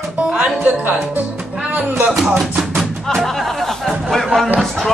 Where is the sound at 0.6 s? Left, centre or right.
Right.